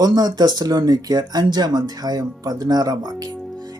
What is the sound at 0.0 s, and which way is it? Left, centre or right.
Speech, right.